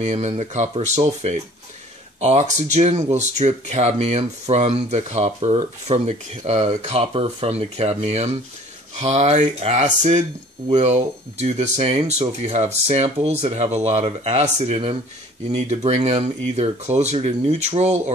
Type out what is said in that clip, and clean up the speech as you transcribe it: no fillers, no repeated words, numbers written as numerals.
And the copper sulfate. Oxygen will strip cadmium from the copper, from the copper from the cadmium. High acid will do the same. So if you have samples that have a lot of acid in them, you need to bring them either closer to neutral.